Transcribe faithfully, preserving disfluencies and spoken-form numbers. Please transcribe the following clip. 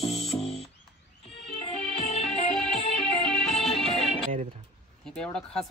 तयारीत राहा. हे काय एवढा खास.